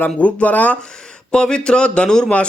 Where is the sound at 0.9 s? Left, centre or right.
Centre.